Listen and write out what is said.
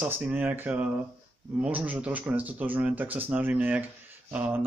Sa s tým nejak možno, že trošku nestotožňujem, tak sa snažím nejak.